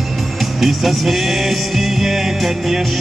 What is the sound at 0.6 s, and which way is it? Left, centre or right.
Music, centre.